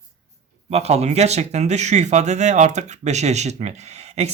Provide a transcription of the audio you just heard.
Bakalım gerçekten de şu ifade de artı 45'e eşit mi? Eksi